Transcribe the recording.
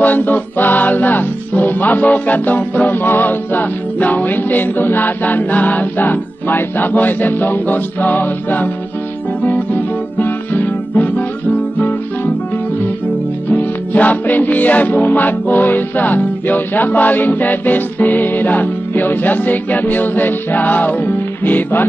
Quando fala, uma boca tão formosa, não entendo nada, nada, mas a voz é tão gostosa. Já aprendi alguma coisa, eu já falei até besteira, eu já sei que adeus é tchau e